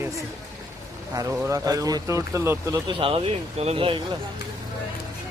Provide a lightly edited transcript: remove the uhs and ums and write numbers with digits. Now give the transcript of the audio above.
আছে। আর ওরা উঠতে উঠতে লড়তে লড়তে সারাদিন চলে যায় এগুলো।